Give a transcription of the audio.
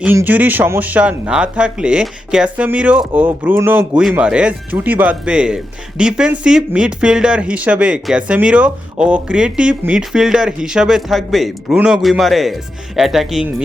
Injury সমস্যা না থাকলে ক্যাসেমিরো ও ব্রুনো গুইমারেস জুটি বাঁধবে। ডিফেন্সিভ মিডফিল্ডার হিসাবে ক্যাসেমিরো ও ক্রিয়েটিভ মিডফিল্ডার হিসাবে থাকবে ব্রুনো গুইমারেস। অ্যাটাকিং।